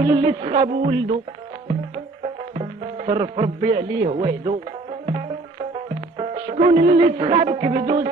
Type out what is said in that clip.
اللي سخاب ولدو صرف ربي عليه وعدو، شكون اللي سخاب كبدو؟